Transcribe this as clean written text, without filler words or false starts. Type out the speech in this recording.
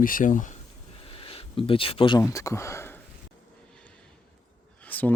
Się być w porządku.